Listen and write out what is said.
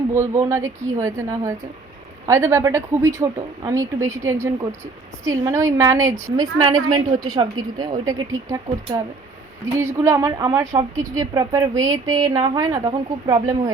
বলবো না যে কী হয়েছে না হয়েছে, হয়তো ব্যাপারটা খুবই ছোট, আমি একটু বেশি টেনশন করছি। স্টিল মানে ওই মিসম্যানেজমেন্ট হচ্ছে সব কিছুতে, ওইটাকে ঠিকঠাক করতে হবে। জিনিসগুলো আমার আমার সব কিছু যে প্রপার ওয়েতে না হয় না, তখন খুব প্রবলেম হয়ে।